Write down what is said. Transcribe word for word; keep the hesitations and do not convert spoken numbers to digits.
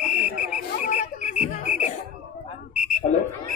Hello.